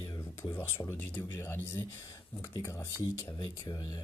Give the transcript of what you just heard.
Vous pouvez voir sur l'autre vidéo que j'ai réalisée, donc des graphiques avec